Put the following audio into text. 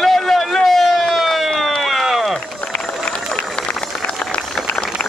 La la la.